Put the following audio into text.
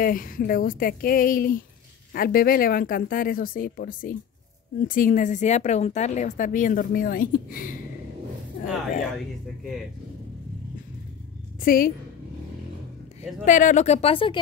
Le guste a Kaylee. Al bebé le va a encantar, eso sí, por sí. Sin necesidad de preguntarle, va a estar bien dormido ahí. Ah, ya dijiste que... Sí. Pero lo que pasa es que